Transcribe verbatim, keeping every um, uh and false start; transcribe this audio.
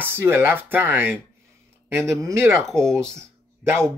You a lifetime, and the miracles that will